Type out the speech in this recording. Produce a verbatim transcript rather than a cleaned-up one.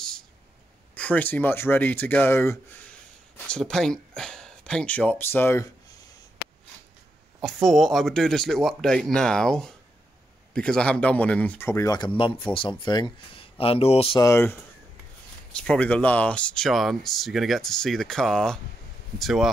Pretty much ready to go to the paint paint shop. So I thought I would do this little update now because I haven't done one in probably like a month or something, and also it's probably the last chance you're gonna get to see the car until